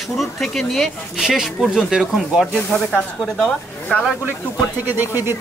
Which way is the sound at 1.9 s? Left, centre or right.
Centre.